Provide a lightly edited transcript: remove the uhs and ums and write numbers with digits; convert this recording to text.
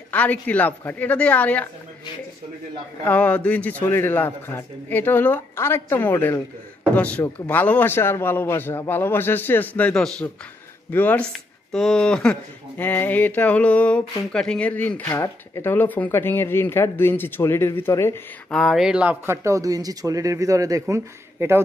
আরেকটি লাভ খাট, এটা দিয়ে আর 2 ইঞ্চি সলিডের লাভ খাট। এটা হলো আরেকটা মডেল দর্শক। ভালোবাসা আর ভালোবাসা, ভালোবাসার শেষ নাই দর্শক ভিউয়ার্স। তো হ্যাঁ, এটা হলো ফোম কাটিংয়ের রিন খাট, এটা হলো ফোম কাটিংয়ের রিন খাট 2 ইঞ্চি সলিডের ভিতরে। আর এই লাভ খাটটাও 2 ইঞ্চি সলিডের ভিতরে দেখুন, এটাও।